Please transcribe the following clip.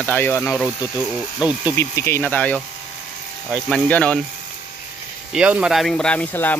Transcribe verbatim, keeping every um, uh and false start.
Tayo ano, road to, to road to fifty K na tayo. Kahit man ganon. Iyon, maraming maraming salamat.